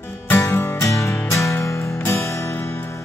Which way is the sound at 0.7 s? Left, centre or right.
Left.